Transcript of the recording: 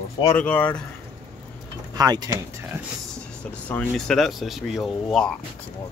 WaterGuard high tank test. So this is on a new setup, so this should be a lot more